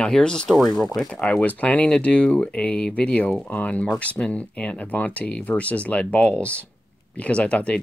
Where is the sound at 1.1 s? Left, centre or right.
Left.